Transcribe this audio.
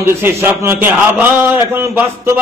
সেই স্বপ্নকে আবার এখন বাস্তব।